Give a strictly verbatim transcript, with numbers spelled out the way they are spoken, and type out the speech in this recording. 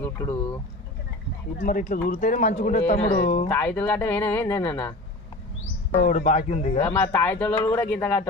చుట్టుడు. ఇది మరి ఇట్లా చూడితేనే మంచిగా ఉంటుంది తమ్ముడు. తాయితలు కట్ట ఏనేందన్న? ఒకటి బాకీ ఉంది ఇక. మా తాయితలు కూడా గింత కట్ట.